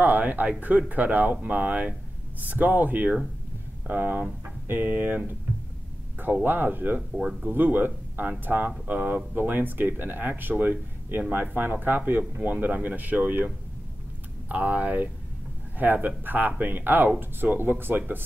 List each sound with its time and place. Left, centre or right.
0.0 s speech: right
6.4 s speech: right
7.2 s speech: centre
7.4 s speech: right
14.5 s speech: right